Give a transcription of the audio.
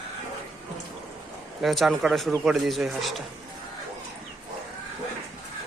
দেখো চান করা শুরু করে দিয়েছে ওই হাঁসটা।